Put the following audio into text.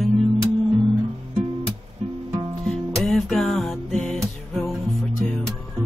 We've got this room for two.